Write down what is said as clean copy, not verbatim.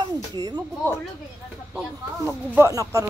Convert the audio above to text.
Hindi, maguba. Mahulog eh. Maguba na karon.